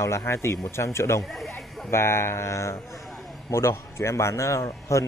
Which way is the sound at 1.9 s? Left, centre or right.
Left.